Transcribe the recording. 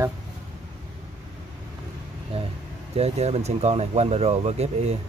Rồi, chơi chơi bình sinh con này, One Pro WI.